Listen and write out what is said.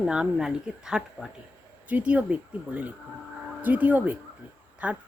নাম না লিখে থার্ড পার্টি, তৃতীয় ব্যক্তি বলে লিখুন। তৃতীয় ব্যক্তি, থার্ড।